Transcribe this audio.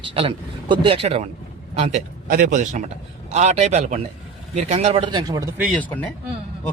వెళ్ళండి, కొద్దిగా ఎక్స్ట్రా అవ్వండి, అంతే, అదే పొజిషన్ అనమాట. ఆ టైప్ వెళ్ళండి. మీరు కంగారు పడదు, టెన్షన్ పడదు, ఫ్రీ చేసుకోండి.